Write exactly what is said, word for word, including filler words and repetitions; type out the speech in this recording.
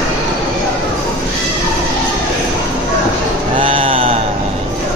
Ah.